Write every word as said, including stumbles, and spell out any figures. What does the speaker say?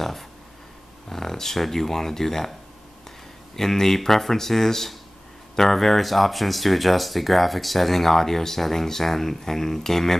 Uh, should you want to do that. In the preferences, there are various options to adjust the graphics setting, audio settings, and, and game